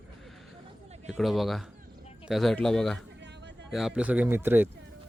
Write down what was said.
इकडं बघा, त्या साईडला बघा, हे आपले सगळे मित्र आहेत.